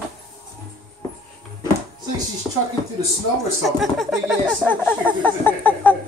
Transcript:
It's like she's trucking through the snow or something. Big ass snowshoes.